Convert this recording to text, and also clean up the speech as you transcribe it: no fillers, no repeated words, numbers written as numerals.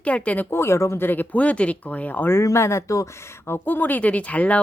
할 때는 꼭 여러분들에게 보여드릴 거예요. 얼마나 또 꼬물이들이 잘